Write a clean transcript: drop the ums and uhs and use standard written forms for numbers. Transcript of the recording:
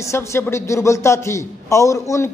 सबसे बड़ी दुर्बलता थी और उन।